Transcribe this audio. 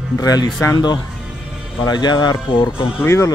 Realizando para ya dar por concluido.